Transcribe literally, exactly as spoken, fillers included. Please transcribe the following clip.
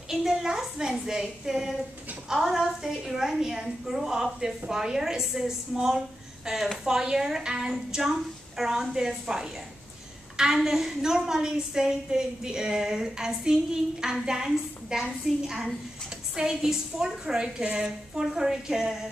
In the last Wednesday, the, all of the Iranian grew up the fire. It's a small uh, fire and jump around the fire. And uh, normally say the, the uh, and singing and dance, dancing and say this folkloric, uh, folkloric. Uh,